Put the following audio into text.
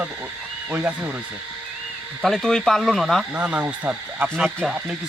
ওই গাছে রয়েছে। তাহলে তুই পারলো না? না না উস্তাদ, আপনি কি।